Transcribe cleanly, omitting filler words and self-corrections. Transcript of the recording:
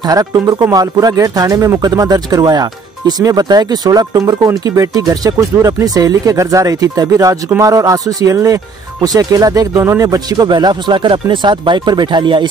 18 अक्टूबर को मालपुरा गेट थाने में मुकदमा दर्ज करवाया। इसमें बताया कि 16 अक्टूबर को उनकी बेटी घर से कुछ दूर अपनी सहेली के घर जा रही थी, तभी राजकुमार और आंसू सीएल ने उसे अकेला देख दोनों ने बच्ची को बहला फुसलाकर अपने साथ बाइक पर बैठा लिया।